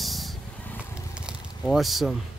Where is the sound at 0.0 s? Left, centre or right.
Centre.